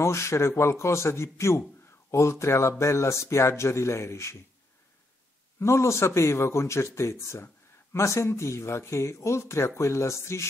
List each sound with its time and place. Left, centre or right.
0.0 s speech: left
5.6 s speech: left